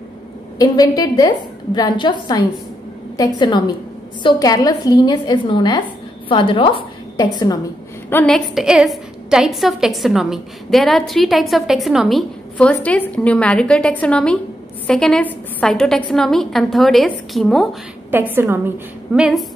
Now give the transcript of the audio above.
Invented this branch of science, taxonomy. So Carolus Linnaeus is known as father of taxonomy. Now next is types of taxonomy. There are three types of taxonomy. First is numerical taxonomy, second is cytotaxonomy, and third is chemotaxonomy. Means